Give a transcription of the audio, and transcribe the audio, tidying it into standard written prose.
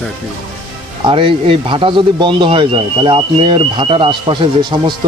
আর এই ভাটা যদি বন্ধ হয়ে যায় তাহলে আপনার ভাটার আশপাশে যে সমস্ত